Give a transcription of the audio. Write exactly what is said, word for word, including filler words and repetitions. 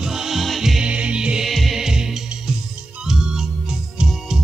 Хваленье.